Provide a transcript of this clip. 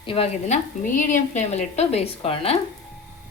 ಇವಾಗ ಇದನ್ನು ಮೀಡಿಯಮ್ ಫ್ಲೇಮಲ್ಲಿಟ್ಟು ಬೇಯಿಸ್ಕೊಳ್ಳೋಣ.